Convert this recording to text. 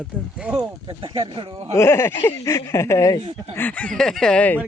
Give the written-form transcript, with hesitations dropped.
ఓ, పెద్ద కర్రోడు. ఏయ్.